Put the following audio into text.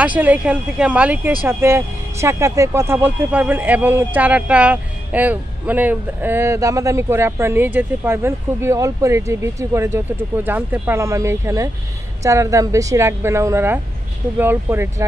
আসেন, এখান থেকে মালিকের সাথে সাক্ষাতে কথা বলতে পারবেন এবং চারাটা মানে দামাদামি করে আপনারা নিয়ে যেতে পারবেন। খুবই অল্প রেটে বিক্রি করে, যতটুকু জানতে পারলাম আমি, এখানে চারার দাম বেশি রাখবে না ওনারা, খুবই অল্প রেট।